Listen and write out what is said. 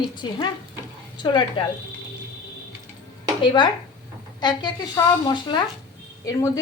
নিচ্ছি। হ্যাঁ, ছোলার ডাল। এবার একে একে সব মশলা এর মধ্যে।